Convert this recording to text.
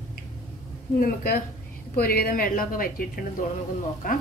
നമുക്ക് ഇപ്പോൾ ഒരുവിധം വെള്ളമൊക്കെ വറ്റിയിട്ടുണ്ടെന്ന് തോന്നുന്നു. നമുക്ക് നോക്കാം.